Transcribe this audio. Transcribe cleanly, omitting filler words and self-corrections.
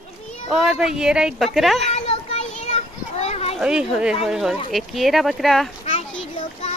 और भाई ये रहा एक बकरा, ओए होए होए होए, एक ये रहा बकरा।